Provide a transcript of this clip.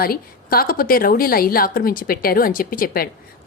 కాకపోతే రౌడీల ఇల్లు ఆక్రమించి పెట్టారు అని చెప్పాడు.